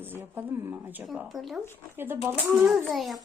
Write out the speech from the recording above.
Yapalım mı acaba? Yapalım. Ya da balık mı? Bunu da.